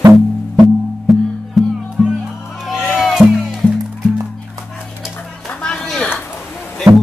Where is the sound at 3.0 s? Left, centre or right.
Centre.